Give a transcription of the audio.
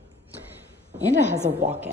And it has a walk-in.